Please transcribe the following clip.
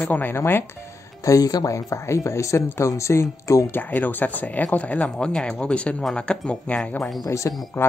Mấy con này nó mát thì các bạn phải vệ sinh thường xuyên, chuồng trại đồ sạch sẽ, có thể là mỗi ngày mỗi vệ sinh hoặc là cách một ngày các bạn vệ sinh một lần.